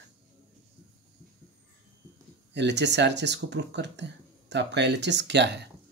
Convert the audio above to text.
LHS से RHS को proof करते हैं। तो आपका LHS क्या है?